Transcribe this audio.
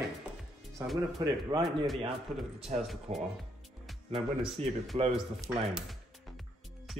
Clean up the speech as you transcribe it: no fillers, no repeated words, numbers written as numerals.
So I'm going to put it right near the output of the Tesla coil, and I'm going to see if it blows the flame. See